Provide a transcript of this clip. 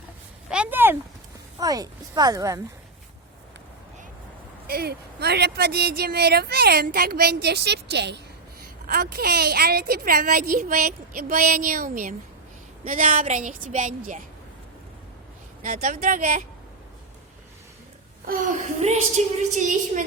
Będę! Oj, spadłem. Może podjedziemy rowerem, tak będzie szybciej. Okej, ale ty prowadzisz, bo ja nie umiem. No dobra, niech ci będzie. No to w drogę. Och, wreszcie wróciliśmy.